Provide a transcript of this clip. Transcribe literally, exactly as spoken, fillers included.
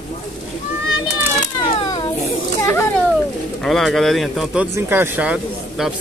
Olha lá, galerinha, estão todos encaixados. Dá pra